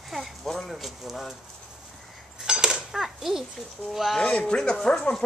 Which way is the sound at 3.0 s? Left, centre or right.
Centre.